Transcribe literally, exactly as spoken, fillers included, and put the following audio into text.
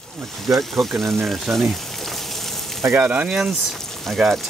What you got cooking in there, Sonny? I got onions, I got